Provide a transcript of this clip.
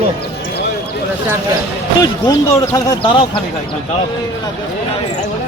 গন্ধ খালি খালি দাঁড়াও, খালি খালি খালি দাঁড়াও খালি।